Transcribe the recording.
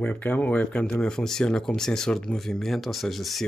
Webcam. O webcam também funciona como sensor de movimento, ou seja, se